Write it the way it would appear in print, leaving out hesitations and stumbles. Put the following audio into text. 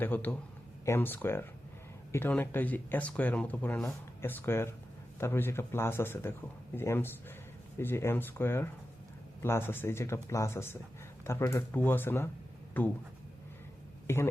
দেখো তো, M square, এটা অনেকটা এই যে এ স্কোয়ারের মতো পড়ে না? এ স্কোয়ার, তারপরে যে একটা প্লাস আছে, দেখো, এই যে এম স্কোয়ার প্লাস আছে, এই যে একটা প্লাস আছে, তারপর একটা টু আছে না? টু। এখানে।